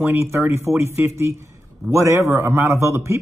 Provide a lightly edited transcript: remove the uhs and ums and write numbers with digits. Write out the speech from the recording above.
20, 30, 40, 50, whatever amount of other people.